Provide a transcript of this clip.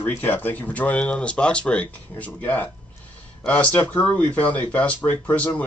Recap. Thank you for joining in on this box break. Here's what we got. Steph Curry, we found a fast break prism.